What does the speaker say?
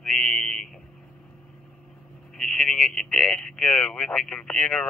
You're sitting at your desk with a computer.